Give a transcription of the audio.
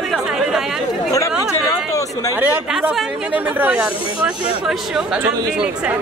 Excited I am to be here. थोड़ा पीछे जाओ तो सुनाई। अरे यार पूरा फ्रेम ही नहीं मिल रहा है यार। First day first show. I'm really excited.